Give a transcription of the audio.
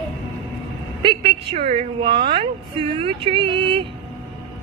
Take picture. 1, 2, 3.